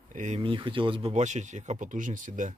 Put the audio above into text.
І мені хотілося б бачити, яка потужність іде.